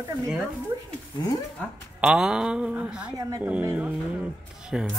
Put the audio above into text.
Ah. Ajá, ya me tomé dos. Ya.